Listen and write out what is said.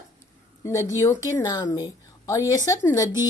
नदियों के नाम है और ये सब नदी।